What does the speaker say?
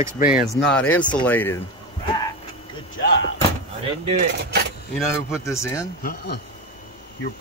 X-band's not insulated. Right. Good job. I didn't do it. You know who put this in? Uh-uh. Your